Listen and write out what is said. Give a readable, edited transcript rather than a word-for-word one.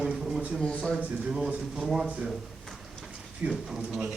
Інформаційному сайті з'явилася інформація, ФІР називається.